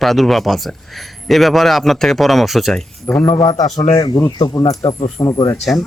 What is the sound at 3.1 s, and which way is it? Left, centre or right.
Speech, left.